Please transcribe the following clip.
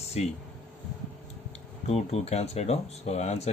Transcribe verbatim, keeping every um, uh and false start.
C. Two two cancel ஆகிடும். So answer.